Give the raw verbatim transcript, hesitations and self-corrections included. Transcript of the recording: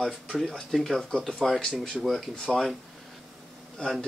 I've pretty, I think I've got the fire extinguisher working fine, and